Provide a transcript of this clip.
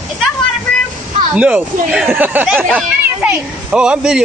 Is that waterproof? No. Then don't videotape. Oh, I'm video.